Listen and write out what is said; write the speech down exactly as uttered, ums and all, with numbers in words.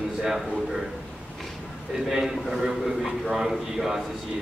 The South Forward crew. It's been a real privilege riding with you guys this year.